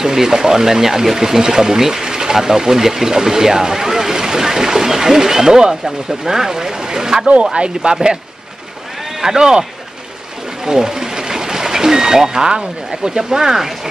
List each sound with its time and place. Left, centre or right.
0.0 s speech: centre
7.5 s speech: right
9.4 s speech: right
10.6 s vehicle: right
13.2 s speech: centre